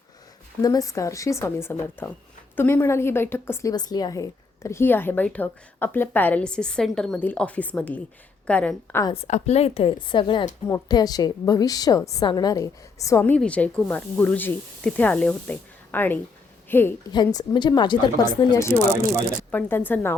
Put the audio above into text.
नमस्कार, श्री स्वामी समर्थ. तुम्ही म्हणाल ही बैठक कसली बसली आहे, तर ही आहे बैठक आपल्या पॅरालिसिस सेंटरमधील ऑफिसमधली. कारण आज आपल्या इथे सगळ्यात मोठे असे भविष्य सांगणारे स्वामी विजयकुमार गुरुजी तिथे आले होते. आणि हे ह्यांचं म्हणजे माझी तर पर्सनली अशी ओळख नव्हती, पण त्यांचं नाव.